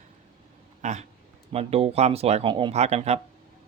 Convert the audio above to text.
อ่ะ มาดูความสวยขององค์พระกันครับ